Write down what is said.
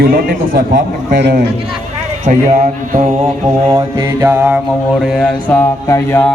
อยู่รถนี่ก็สวดพร้อมกันไปเลย ชยันโตโพธิยาโมเรสักยา